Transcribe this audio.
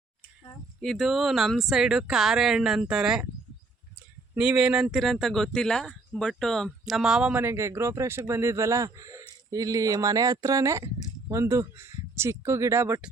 ಇದು ನಮ್ಮ ಸೈಡು ಕಾರೆ ಹಣ್ಣು ಅಂತಾರೆ, ನೀವೇನಂತೀರಂತ ಗೊತ್ತಿಲ್ಲ. ಬಟ್ ನಮ್ಮ ಮಾವ ಮನೆಗೆ ಗೃಹ ಪ್ರವೇಶಕ್ಕೆ ಬಂದಿದ್ವಲ್ಲ, ಇಲ್ಲಿ ಮನೆ ಹತ್ರನೇ ಒಂದು ಚಿಕ್ಕ ಗಿಡ, ಬಟ್.